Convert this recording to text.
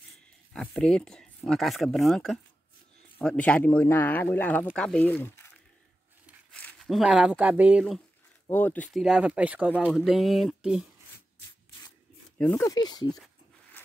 A preta, uma casca branca. Deixava de molho na água e lavava o cabelo. Um lavava o cabelo, outros tiravam para escovar os dentes. Eu nunca fiz isso.